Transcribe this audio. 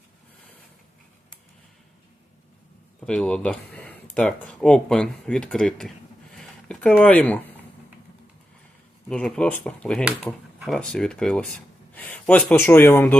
Прилада. Так, Open, відкрити. Відкриваємо. Дуже просто, легенько. Раз, і відкрилося. Ось про що я вам.